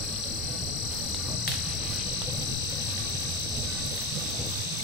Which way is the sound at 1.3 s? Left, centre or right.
Left.